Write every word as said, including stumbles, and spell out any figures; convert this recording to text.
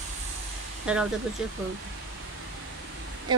Herhalde böcek oldu.